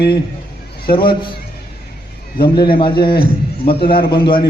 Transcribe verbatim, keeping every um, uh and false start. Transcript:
सर्वच जमलेले माझे मतदार बंधू आणि.